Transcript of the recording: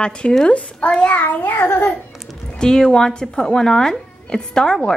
Tattoos? Oh yeah, I know. Do you want to put one on? It's Star Wars.